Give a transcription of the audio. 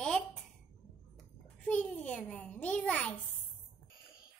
It will be rice.